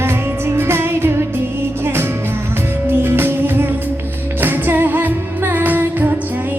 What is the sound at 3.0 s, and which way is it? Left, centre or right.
Music, right.